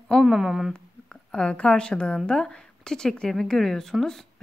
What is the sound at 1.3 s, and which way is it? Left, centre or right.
A woman's voice, left.